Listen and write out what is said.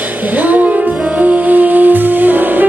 Longing.